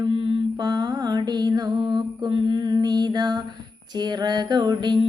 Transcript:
പാടി നോക്കുന്നിതാ ചിറകൊടി.